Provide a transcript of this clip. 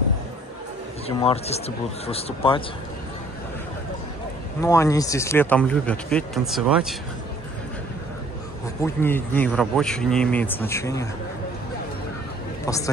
Видимо, артисты будут выступать. Ну, они здесь летом любят петь, танцевать. В будние дни, в рабочие не имеет значения.